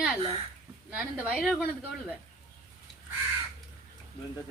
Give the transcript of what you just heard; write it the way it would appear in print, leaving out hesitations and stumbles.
இல்ல, நான் இந்த வைரல் குணத்துக்கு விழுவேன்.